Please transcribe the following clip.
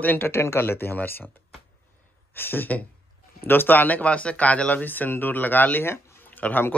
Entertain कर लेती है हमारे साथ। दोस्तों आने के बाद से काजल अभी सिंदूर लगा ली है और हमको।